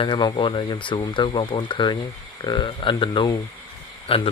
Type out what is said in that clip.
ហ្នឹងហើយបងប្អូនខ្ញុំ zoom ទៅបងប្អូនឃើញគឺឥន្ទធនូ។